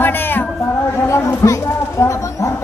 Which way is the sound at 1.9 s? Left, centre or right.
Left.